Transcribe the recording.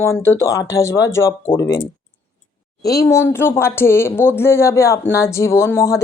অন্তত 28 বার জপ করবেন। এই মন্ত্র পাঠে বদলে যাবে আপনার জীবন। মহাদেব।